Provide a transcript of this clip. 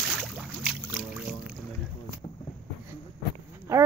Todavía van a tener hijos.